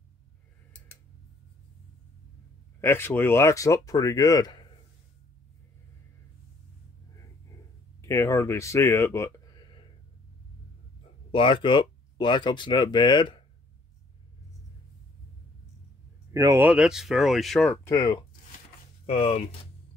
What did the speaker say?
Actually locks up pretty good. Can't hardly see it, but lockup's not bad. You know what? That's fairly sharp too.